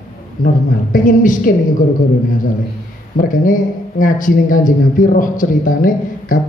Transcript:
Normal. Pengen miskin iki goro-goro asale. Mergane ngaji ning Kanjeng Nabi, roh ceritane.